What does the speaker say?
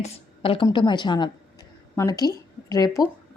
Welcome to my channel. మనకి రేపు